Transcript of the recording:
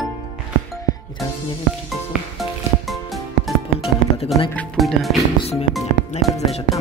I teraz nie wiem, czy to są... To jest połączone, dlatego najpierw pójdę, w sumie nie, najpierw zajrzę tam.